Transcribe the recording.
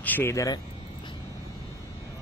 Accedere.